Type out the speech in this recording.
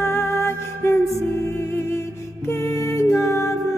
And see, King of